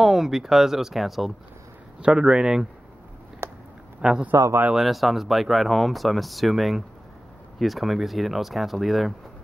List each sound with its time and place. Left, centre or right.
0.0 s speech: centre
2.0 s speech: centre
3.4 s a sound: right
4.0 s a man's voice: centre